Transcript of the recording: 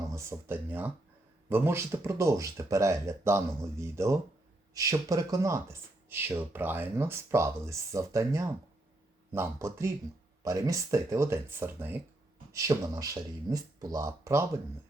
Завдання ви можете продовжити перегляд даного відео, щоб переконатися, що ви правильно справились з завданням. Нам потрібно перемістити один сірник, щоб наша рівність була правильною.